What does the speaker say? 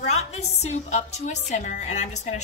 Brought this soup up to a simmer, and I'm just going to